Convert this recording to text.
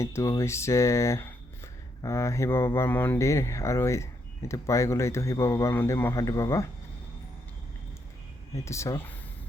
এইটো হৈছে শিৱ বাবাৰ মন্দিৰ আৰু এইটো পাই গ'লো, এইটো শিৱ বাবাৰ মন্দিৰ, মহাদেৱ বাবা। এইটো চাওক।